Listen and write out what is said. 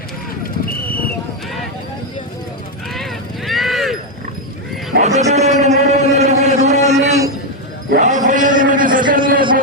మొదటి రౌండ్ 300 అడుగుల దూరాన్ని 58 సెకండ్లు.